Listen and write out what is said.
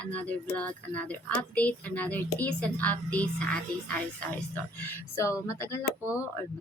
Another vlog, another update, another tips and update sa ating sari-sari store. So, matagal ako or